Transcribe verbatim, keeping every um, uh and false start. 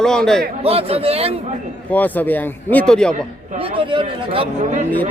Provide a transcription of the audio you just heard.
รองได้ พ่อแสวง พอแสวงมีตัวเดียวบ่ นี่ตัวเดียวนี่แหละครับ มี